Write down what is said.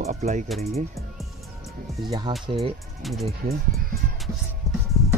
Apply करेंगे। यहाँ से ये देखिए।